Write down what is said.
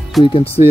So you can see